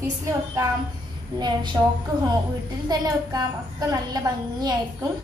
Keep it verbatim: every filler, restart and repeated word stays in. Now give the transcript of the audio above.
ഓഫീസിൽ വെക്കാം, പിന്നെ ഷോക്ക് ഹോ വീട്ടിൽ തന്നെ വെക്കാം, ഒക്കെ നല്ല ഭംഗിയായിരിക്കും.